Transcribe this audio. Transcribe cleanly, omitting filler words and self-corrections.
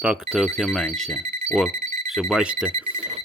Так трохи менше. О, все, бачите.